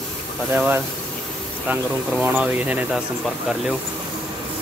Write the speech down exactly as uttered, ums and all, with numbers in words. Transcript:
फतेहाबाद। रंग रुंग करवाना होवे किसी ने तो संपर्क कर लियो।